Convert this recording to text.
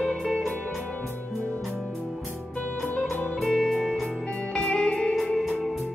(no speech)